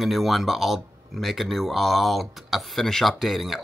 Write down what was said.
A new one, but I'll finish updating it.